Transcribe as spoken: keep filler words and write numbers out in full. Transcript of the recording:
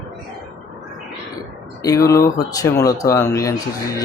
এগুলো হচ্ছে মূলত আমেরিকান চিঠি।